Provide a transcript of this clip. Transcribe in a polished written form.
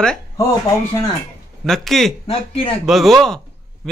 आहे? हो, पाऊस येणार. नक्की? नक्की नक्की. बघ हो.